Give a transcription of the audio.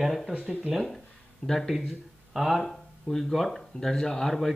Characteristic length, that is R we got, that is R by.